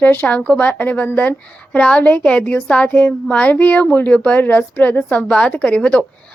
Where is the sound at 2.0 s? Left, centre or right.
Left.